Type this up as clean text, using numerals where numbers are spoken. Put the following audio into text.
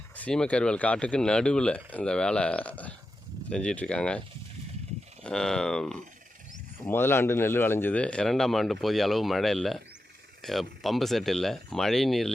சீமக்கருவேல் காட்டுக்கு நடுவில் இந்த வேலை செஞ்சிட்ருக்காங்க. முதல் ஆண்டு நெல் விளைஞ்சது. இரண்டாம் ஆண்டு போதிய அளவு மழை இல்லை, பம்பு செட் இல்லை, மழை நீர்.